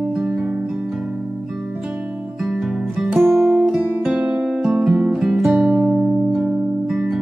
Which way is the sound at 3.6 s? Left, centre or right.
Centre.